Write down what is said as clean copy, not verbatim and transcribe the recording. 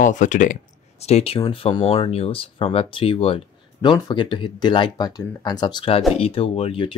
All for today. Stay tuned for more news from Web3 World. Don't forget to hit the like button and subscribe the Etherworld YouTube.